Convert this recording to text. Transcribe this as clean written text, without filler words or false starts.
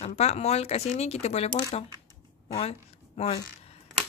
Nampak mol kat sini kita boleh potong. Mol, mol.